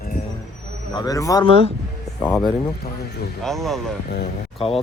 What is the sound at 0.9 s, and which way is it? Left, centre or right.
Speech, centre.